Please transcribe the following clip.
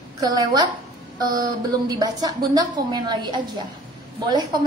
Kelewat belum dibaca, Bunda komen lagi aja. Boleh komen.